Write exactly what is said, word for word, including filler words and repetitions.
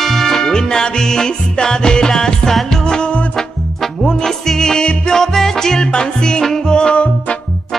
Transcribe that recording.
Buena Vista de la Salud, municipio de Chilpancingo.